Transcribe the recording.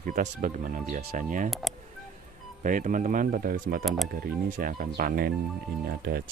Aktivitas sebagaimana biasanya. Baik teman-teman, pada kesempatan pagi hari ini saya akan panen. Ini ada